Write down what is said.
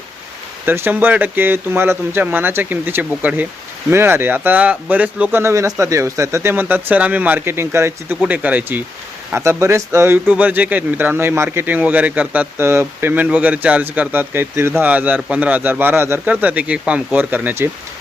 तर 100% तुम्हाला तुमच्या मनाच्या किमतीचे बोकड हे मिळणार आहे. आता बरेच लोक नवीन असतात या व्यवसायात, तर ते म्हणतात, सर, आम्ही मार्केटिंग करायची तर कुठे करायची? आता बरेच यूट्यूबर जे काही आहेत मित्रांनो, हे मार्केटिंग वगैरे करतात, पेमेंट वगैरे चार्ज करतात, काहीतरी 10,000, 15,000, 12,000 करतात एक एक फार्म कव्हर करण्याचे.